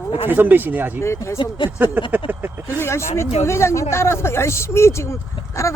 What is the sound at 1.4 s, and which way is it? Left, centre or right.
Speech, left.